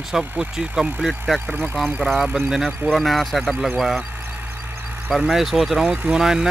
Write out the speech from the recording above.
सब कुछ चीज़ complete tractor में काम कराया बंदे ने, पूरा नया सेटअप लगवाया। पर मैं ये सोच रहा हूँ क्यों ना इनने।